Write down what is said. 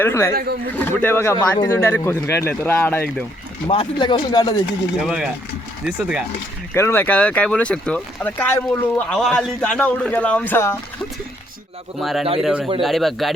भाई, कुठे बघा, मातीतून डायरेक्ट खोदून काढलं तर राडा एकदम. मातीतल्या पासून काढा. हे बघा, दिसत का? करण भाई, काय काय बोलू शकतो? आता काय बोलू, हवा आली, दांडा उडून गेला आमचा. कुमार आणि वीरवणे. गाडी बघ, गाडी.